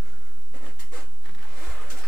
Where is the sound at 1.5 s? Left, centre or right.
Centre.